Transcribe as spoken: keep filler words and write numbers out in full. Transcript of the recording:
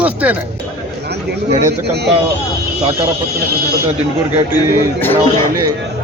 ನಡೆಯತಕ್ಕಂಥ ಸಹಕಾರ ಪತ್ತಿನ ಕೃಷಿ ಪತ್ತಿನ ದಿಂಡಗೂರು ಗೇಟಿ ಚುನಾವಣೆಯಲ್ಲಿ.